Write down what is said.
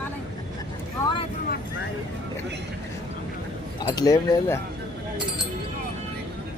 అట్లేం లేదులే.